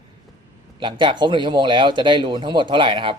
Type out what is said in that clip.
หลังจากครบ1ชั่วโมงแล้วจะได้ rune ทั้งหมดเท่าไหร่นะครับ